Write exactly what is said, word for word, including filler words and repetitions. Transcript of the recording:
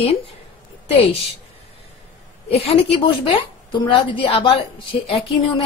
তেইশ। এখানে কি বসবে? তোমরা যদি আবার সে একই নিয়মে।